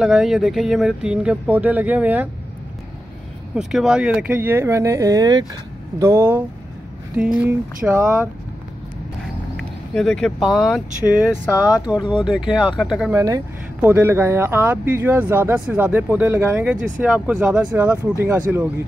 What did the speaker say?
लगाए। ये देखें, ये मेरे 3 के पौधे लगे हुए हैं। उसके बाद ये देखें, ये मैंने 1 2 3 4, ये देखिए 5 6 7 और वो देखें आखिर तक मैंने पौधे लगाए हैं। आप भी जो है ज़्यादा से ज़्यादा पौधे लगाएंगे जिससे आपको ज़्यादा से ज़्यादा फ्रूटिंग हासिल होगी।